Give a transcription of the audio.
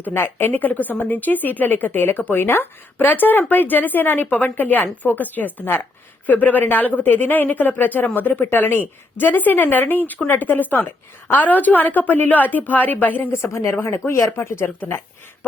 జరుగుతున్నాయి. ఎన్నికలకు సంబంధించి సీట్ల లెక్క తేలకపోయినా ప్రచారంపై జనసేనాని పవన్ కళ్యాణ్ ఫోకస్ చేస్తున్నారు. ఫిబ్రవరి 4వ తేదీన ఎన్నికల ప్రచారం మొదలుపెట్టాలని జనసేన నిర్ణయించుకున్నట్టు తెలుస్తోంది. ఆ రోజు అనకాపల్లిలో అతి భారీ బహిరంగ సభ నిర్వహణకు ఏర్పాట్లు జరుగుతున్నాయి.